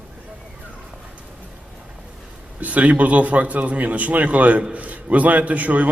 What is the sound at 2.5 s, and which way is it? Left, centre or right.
A man's voice, right.